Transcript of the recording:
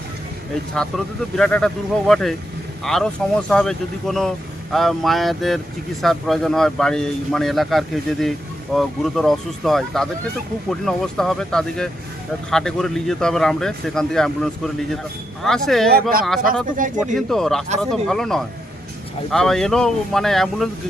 এই ছাত্রদের তো বিরাট একটা দুর্ভোগ বটে, আরও সমস্যা হবে যদি কোনো মায়েদের চিকিৎসার প্রয়োজন হয়, বাড়ি মানে এলাকার কেউ যদি গুরুতর অসুস্থ হয়, তাদেরকে তো খুব কঠিন অবস্থা হবে। তাদেরকে খাটে করে নিয়ে যেতে হবে রামড়ে, সেখান থেকে অ্যাম্বুলেন্স করে নিয়ে যেতে আসে এবং আসাটা তো খুব কঠিন, তো রাস্তাটা তো ভালো নয়। আবার এলো মানে অ্যাম্বুলেন্স।